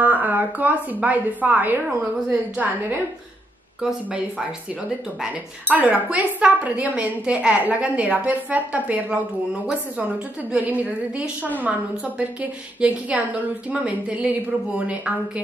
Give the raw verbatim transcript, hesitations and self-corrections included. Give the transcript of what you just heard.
Uh, Cozy by the Fire, una cosa del genere. Cozy by the Fire, sì, l'ho detto bene. Allora, questa praticamente è la candela perfetta per l'autunno. Queste sono tutte e due limited edition, ma non so perché Yankee Candle ultimamente le ripropone anche.